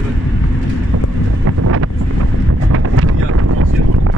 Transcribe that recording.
Il y a potentiellement.